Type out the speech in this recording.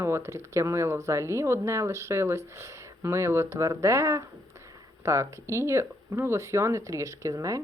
От рідке мило взагалі одне лишилось, мило тверде. Так, і, ну, лосьйони трішки зменшились.